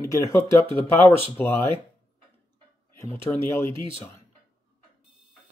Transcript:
To get it hooked up to the power supply, and we'll turn the LEDs on.